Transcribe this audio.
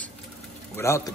Without the